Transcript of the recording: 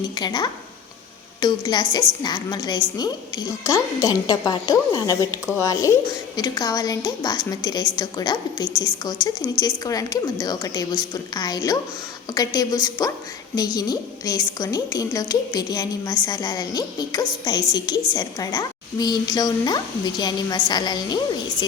ఇక్కడ 2 glasses normal రైస్ని ఒక గంట పాటు నానబెట్టుకోవాలి. మీరు కావాలంటే బాస్మతి రైస్తో కూడా ప్రిపేర్ చేసుకోవచ్చు. దీన్ని చేసుకోవడానికి ముందుగా 1 table spoon oil, 1 table spoon నెయ్యిని వేసుకొని దీంట్లోకి బిర్యానీ మసాలాలని మీకు స్పైసీకి సరిపడా మీ ఇంట్లో ఉన్న బిర్యానీ మసాలాలని వేసి.